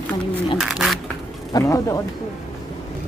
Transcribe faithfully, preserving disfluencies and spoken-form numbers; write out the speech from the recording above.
Mani ni Anso. Ano? Anso daw, anso.